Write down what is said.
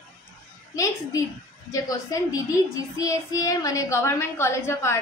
Next যে question, দিদি GCSE এর মানে government college of art.